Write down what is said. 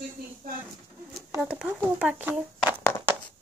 No to pa, chłopaki.